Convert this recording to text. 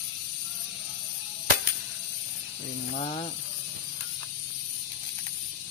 5.